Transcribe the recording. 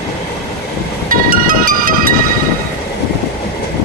(no speech)